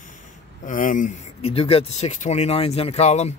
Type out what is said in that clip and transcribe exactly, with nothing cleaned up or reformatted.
Um, you do get the six twenty-nines in the column.